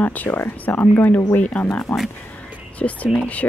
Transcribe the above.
Not sure, so I'm going to wait on that one just to make sure.